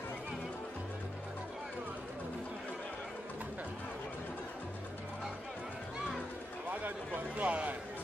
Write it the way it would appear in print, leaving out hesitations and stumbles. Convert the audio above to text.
Bàbá náà ti control ara ẹ̀.